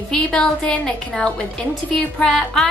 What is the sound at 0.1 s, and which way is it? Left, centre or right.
A woman's voice, centre.